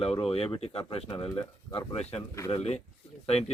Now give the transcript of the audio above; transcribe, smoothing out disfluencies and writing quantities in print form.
ಅವರು ABT corporation ಇದರಲ್ಲಿ scientist.